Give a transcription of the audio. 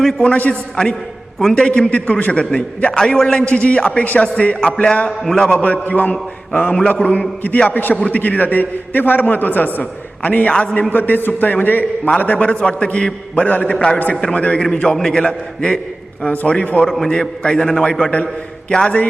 तुम्ही कोणाशीच आणि कोणत्याही किमतीत करू शकत नाही. म्हणजे आईवडिलांची जी अपेक्षा असते आपल्या मुलाबाबत किंवा मुलाकडून किती अपेक्षा पूर्ती केली जाते, ते फार महत्त्वाचं असतं. आणि आज नेमकं तेच चुकतं आहे. म्हणजे मला तर बरंच वाटतं की बरं झालं ते प्रायव्हेट सेक्टरमध्ये वगैरे मी जॉब नाही केला. म्हणजे सॉरी फॉर, म्हणजे काही जणांना वाईट वाटेल की आजही.